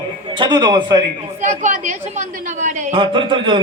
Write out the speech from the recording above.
చదువుదాం ఒకసారి. ఇస్సాకు ఆ దేశమందున్న వాడై. త్వర త్వర చదువు.